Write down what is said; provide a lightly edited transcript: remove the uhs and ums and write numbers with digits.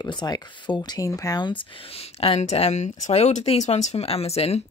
It was like £14. And so I ordered these ones from Amazon.